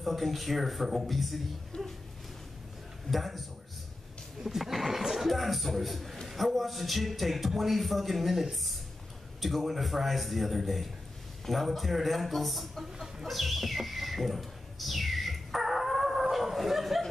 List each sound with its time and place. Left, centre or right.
0.0 s a man's voice: centre
1.7 s speech: left
3.1 s a man's voice: centre
4.4 s a sound: centre
5.3 s a man's voice: centre
13.0 s a sound: centre